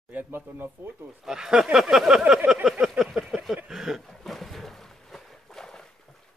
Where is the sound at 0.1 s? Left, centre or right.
Right.